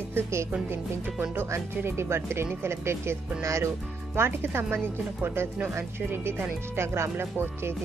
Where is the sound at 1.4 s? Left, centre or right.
Right.